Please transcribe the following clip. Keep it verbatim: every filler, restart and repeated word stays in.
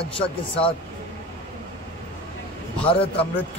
आकांक्षा के साथ भारत अमृत।